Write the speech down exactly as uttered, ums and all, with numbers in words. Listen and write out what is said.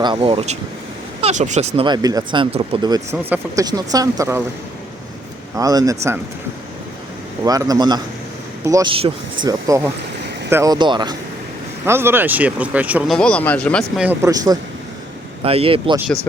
Праворуч. А щоб щось нове біля центру подивитися. Ну, це фактично центр, але, але не центр. Повернемо на площу Святого Теодора. У нас, до речі, є проспект Чорновола, майже весь ми його пройшли. А є і площа.